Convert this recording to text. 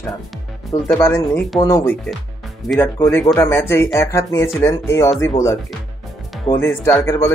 Run, তুলতে পারেননি কোনো উইকেট। বিরাট কোহলি গোটা ম্যাচেই এক হাত নিয়েছিলেন এই অজি বোলারকে। কোহলি স্টার্কের বলে